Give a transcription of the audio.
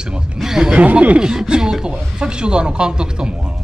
してますよね。あんま緊張とか、さっきちょうど監督とも。